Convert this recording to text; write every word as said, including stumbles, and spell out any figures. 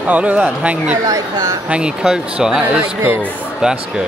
Oh, look at that, hang your, I like that. Hang your coats on. That is like cool. This. That's good.